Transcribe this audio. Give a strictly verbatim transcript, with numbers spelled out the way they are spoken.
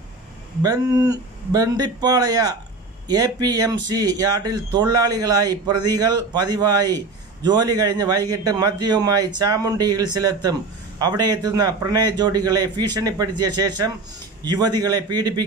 Bandipalaya A P M C യാർഡിൽ തൊഴിലാളികളായി പ്രതികൾ പതിവായി ജോലി കഴിഞ്ഞ് വൈകിട്ട് മദ്യവുമായി ചാമുണ്ഡി ഹിൽസിലെത്തും. അവിടെ എത്തുന്ന പ്രണയ ജോഡികളെ ഭീഷണിപ്പെടുത്തിയ ശേഷം യുവതികളെ പീഡിപ്പിക്കും.